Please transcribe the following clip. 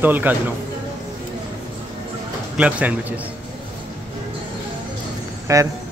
तोल काजनो club sandwiches. खैर।